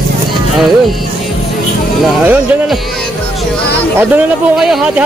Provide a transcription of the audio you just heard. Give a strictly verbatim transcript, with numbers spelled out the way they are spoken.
Ayun. Na, ayun, dyan na lang. O, doon na lang po kayo. Hati.